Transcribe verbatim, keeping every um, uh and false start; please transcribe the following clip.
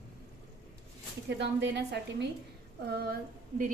इथे दम देण्यासाठी मी बिर्याणी.